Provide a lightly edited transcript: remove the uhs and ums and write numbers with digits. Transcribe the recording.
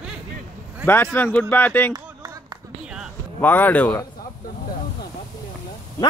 Batsman good batting. బాగా ఆడేవుగా.